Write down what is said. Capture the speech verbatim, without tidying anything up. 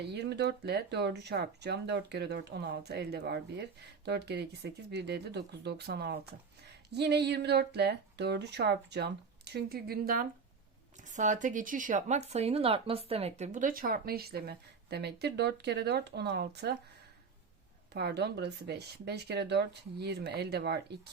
yirmi dört ile dördü çarpacağım. dört kere dört on altı, elde var bir. dört kere iki sekiz, bir de elde dokuz, doksan altı. Yine yirmi dört ile dördü çarpacağım. Çünkü günden saate geçiş yapmak sayının artması demektir. Bu da çarpma işlemi demektir. dört kere dört on altı. Pardon, burası beş. beş kere dört yirmi, elde var iki.